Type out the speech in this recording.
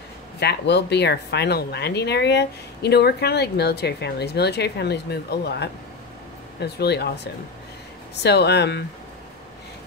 That will be our final landing area. You know, we're kind of like military families. Military families move a lot. That's really awesome. So,